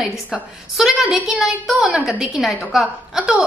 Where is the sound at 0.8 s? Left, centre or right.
Centre.